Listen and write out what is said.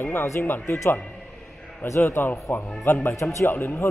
Đánh vào riêng bản tiêu chuẩn và rơi toàn khoảng gần 700 triệu đến hơn.